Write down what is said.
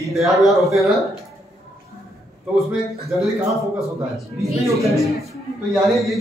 तैयार व्यार होते हैं ना, तो उसमें जनरली कहाँ फोकस होता है? बीच में ही होता है। तो यानी ये।